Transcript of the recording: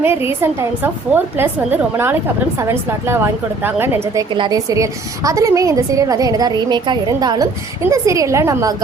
Recent டைம்ஸாக 4+ வந்து ரொம்ப நாளைக்கு அப்புறம் 7 ஸ்லாட்ல வாங்கி கொடுத்தாங்க நெஞ்சத்தை கிள்ளாதே சீரியல். அதுலயுமே இந்த சீரியல் வந்து என்னதான் ரீமேக்காக இருந்தாலும் இந்த சீரியல்ல நம்ம